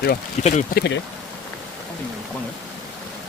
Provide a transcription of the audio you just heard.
제가 입체주 파티팩에 포함되어 있는 이 가방을.